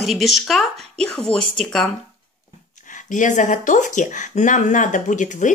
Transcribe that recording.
Гребешка и хвостика. Для заготовки нам надо будет